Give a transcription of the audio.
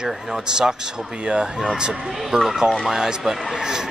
You know, it sucks. Hope he, you know, it's a brutal call in my eyes, but.